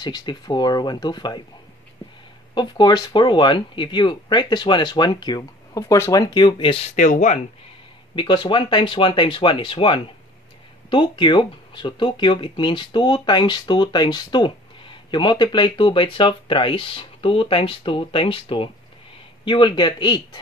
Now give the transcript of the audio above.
64, 125. Of course, for 1, if you write this one as 1 cube, of course 1 cube is still 1, because 1 times 1 times 1 is 1. 2 cube, so 2 cube, it means 2 times 2 times 2. You multiply 2 by itself thrice, 2 times 2 times 2, you will get 8.